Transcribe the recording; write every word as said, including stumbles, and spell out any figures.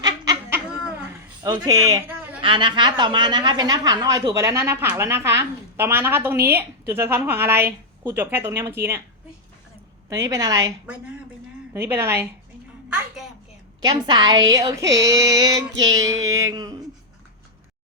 โอเค อ่านะคะ ต่อมานะคะ เป็นหน้าผากน้องออยถูกไปแล้วนะหน้าผากแล้วนะคะ ต่อมานะคะ ตรงนี้จุดสะท้อนของอะไรครูจบแค่ตรงเนี้ยเมื่อกี้เนี่ย ตรงนี้เป็นอะไร ใบหน้าใบหน้า ตรงนี้เป็นอะไร ใบหน้า แก้มแก้ม แก้มใส โอเค เก่ง